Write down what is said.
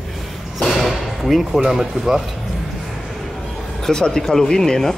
So eine Green Cola mitgebracht. Chris hat die Kalorien, nee, ne?